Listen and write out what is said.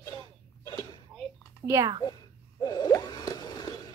Right? Yeah.